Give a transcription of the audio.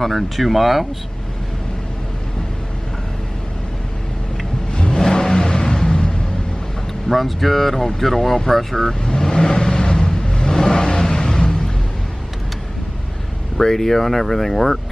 102 miles. Runs good, hold good oil pressure. Radio and everything works.